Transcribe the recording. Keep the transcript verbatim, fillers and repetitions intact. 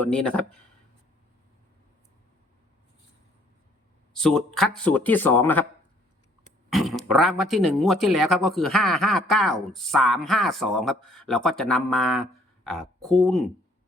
นนี้นะครับ สูตรคัดสูตรที่สองนะครับ รางวัลที่หนึ่งงวดที่แล้วครับก็คือห้าห้าเก้าสามห้าสองครับ เราก็จะนำมา คูณ